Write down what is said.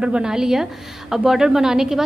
बना लिया। और बॉर्डर बनाने के बाद।